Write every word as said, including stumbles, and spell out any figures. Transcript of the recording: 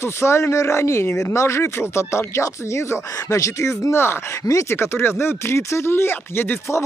Сусальными ранениями. Ножи просто торчат снизу, значит, из дна. Месте, которое я знаю тридцать лет. Я здесь плавал.